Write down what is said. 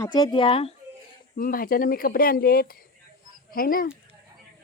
भाज्या द्या, भाज्यानं मी कपडे आणलेत है ना.